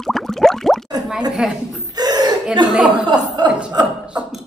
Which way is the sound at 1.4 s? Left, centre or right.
Centre.